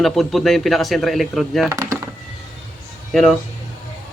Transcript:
Napudpud na yung pinaka-center electrode niya. Yan o.